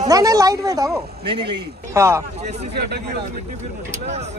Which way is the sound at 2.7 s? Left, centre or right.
Right.